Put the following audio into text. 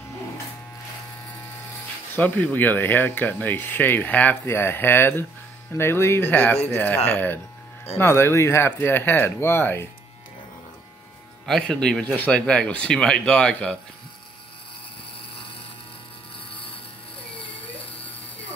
Some people get a haircut and they shave half their head and they leave half their head. No, they leave half their head. Why? I should leave it just like that. Go see my doctor.